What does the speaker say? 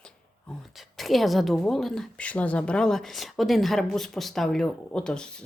От. Так я задоволена, пішла, забрала. Один гарбуз поставлю, ото.